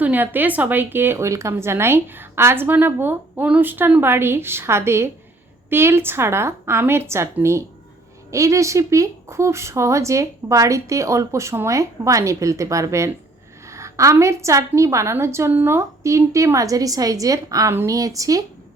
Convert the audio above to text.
দুনিয়াতে সবাইকে welcome জানাই। আজ বানাবো অনুষ্ঠান বাড়ির স্বাদে তেল ছাড়া আমের চাটনি। এই রেসিপি খুব সহজে বাড়িতে অল্প সময়ে বানিয়ে ফেলতে পারবেন। আমের চাটনি বানানোর জন্য তিনটে মাঝারি সাইজের আম নিয়েছি।